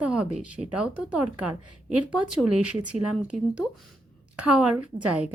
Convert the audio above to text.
হবে, সেটাও তো দরকার। এরপর চলে এসেছিলাম কিন্তু খাওয়ার জায়গা।